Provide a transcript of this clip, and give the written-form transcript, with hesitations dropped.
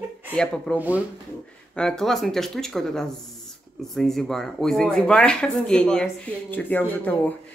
Я попробую. Классная у тебя штучка вот эта с Занзибара. Ой, Занзибара, с Кении. Чуть я уже того.